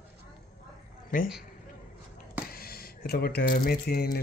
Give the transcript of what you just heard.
මේ එතකොට මේ තියෙන.